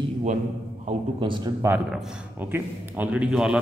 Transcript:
One how to construct bar graph. Okay, already you all are.